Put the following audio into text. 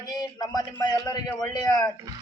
ನಮ್ಮ ನಿಮ್ಮ ಎಲ್ಲರಿಗೆ ಒಳ್ಳೆಯ.